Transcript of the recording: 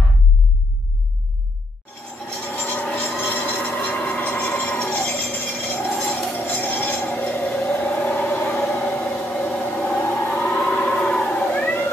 (no speech)